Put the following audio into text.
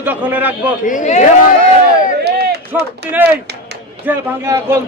দখলে রাখবো। এমন শক্তি নেই যে ভাঙা গোল।